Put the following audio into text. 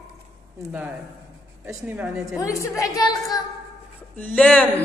لا، اشني معناتها؟ ونكتب حاجة. اللام.